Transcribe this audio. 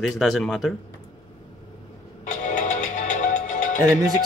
This doesn't matter. And the music